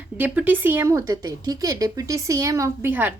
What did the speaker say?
Deputy CM होते ते, ठीक आहे. Deputy CM of Bihar.